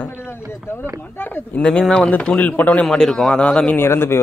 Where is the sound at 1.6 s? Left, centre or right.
Centre.